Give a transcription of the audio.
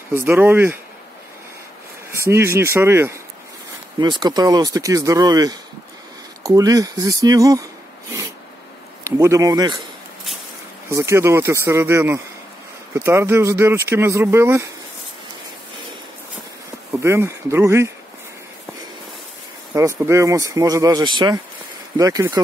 Здорові сніжні шари. Ми скатали ось такі здорові кулі зі снігу. Будемо в них закидувати всередину петарди, вже дирочки ми зробили. Один, другий. Зараз подивимось, може навіть ще декілька.